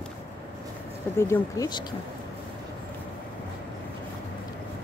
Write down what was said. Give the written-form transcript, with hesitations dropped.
Подойдем к речке.